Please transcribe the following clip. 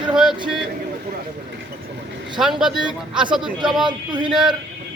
হয়েছি সাংবাদিক আসাদুজ্জামান তুহিনের।